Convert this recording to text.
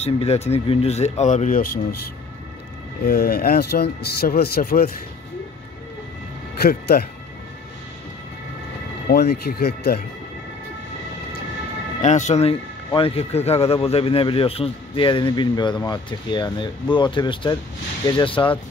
Biletini gündüz alabiliyorsunuz. En son 00.40'ta, 12.40'ta, en son 12.40'a kadar burada binebiliyorsunuz. Diğerini bilmiyorum artık yani. Bu otobüsler gece saat